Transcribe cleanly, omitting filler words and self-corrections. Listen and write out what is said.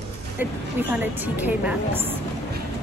We found a TK Maxx.